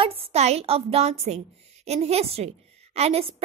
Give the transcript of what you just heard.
Style of dancing in history and is